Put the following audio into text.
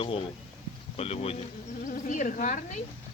Голову. Полеводе. Зір гарний.